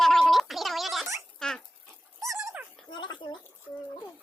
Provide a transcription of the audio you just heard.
అర్థమవుతుంది.